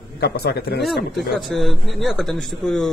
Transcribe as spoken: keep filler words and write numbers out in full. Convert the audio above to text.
Ką pasakė treneris, ką Ne, tai ką čia, nieko ten iš tikrųjų.